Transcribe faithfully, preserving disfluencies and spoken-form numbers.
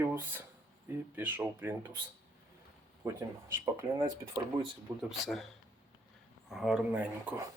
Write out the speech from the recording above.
І пішов плінтус. Потім шпаклянець підфарбується, буде все гарненько.